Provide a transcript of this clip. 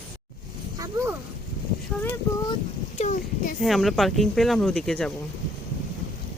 আবু, সবাই বহুত। হ্যাঁ, আমরা পার্কিং পেলে আমরা ওদিকে যাব।